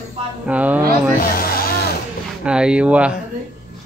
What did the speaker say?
Oh, aywa.